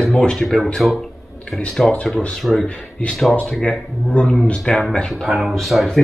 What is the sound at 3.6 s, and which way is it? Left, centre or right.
Speech, left.